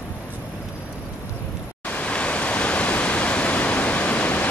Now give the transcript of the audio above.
(no speech)